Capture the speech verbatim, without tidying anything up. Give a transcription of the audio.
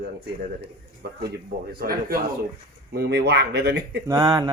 รื่องสิได้ตอนนี้บัดกูจะบอกให้ซอยยกฝาสูบมือไม่ว่างเลยตอนนี้ นั่น